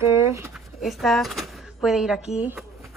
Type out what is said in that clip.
Que esta puede ir aquí.